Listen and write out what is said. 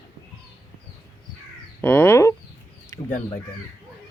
হুম। দেন ভাই, দেন।